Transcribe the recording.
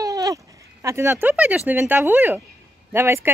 А ты на ту пойдешь, на винтовую? Давай скорее.